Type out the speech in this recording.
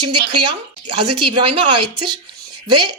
Şimdi kıyam Hazreti İbrahim'e aittir ve